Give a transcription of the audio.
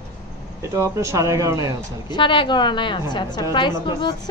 এটাও আপনার 11.5 আনায় আছে আর কি। 11.5 আনায় আছে। আচ্ছা, প্রাইস পড়বে হচ্ছে?